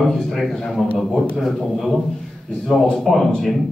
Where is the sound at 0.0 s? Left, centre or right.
Centre.